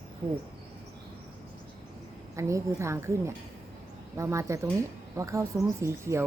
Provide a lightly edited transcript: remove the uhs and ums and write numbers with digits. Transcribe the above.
ผูก อันนี้คือทางขึ้นเนี่ย เรามาจากตรงนี้ว่าเข้าซุ้มสีเขียว